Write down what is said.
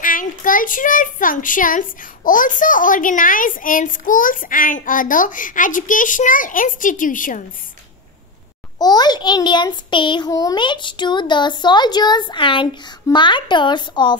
And cultural functions also organized in schools and other educational institutions. All Indians pay homage to the soldiers and martyrs of